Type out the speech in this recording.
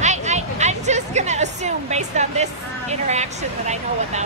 I'm just going to assume based on this interaction that I know what that